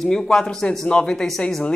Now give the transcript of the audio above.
1.496